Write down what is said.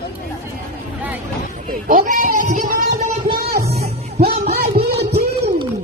Okay, let's give a round of applause from IBU team.